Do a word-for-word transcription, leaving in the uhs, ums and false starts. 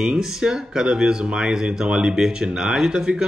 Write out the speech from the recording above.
Cada vez mais então a libertinagem está ficando.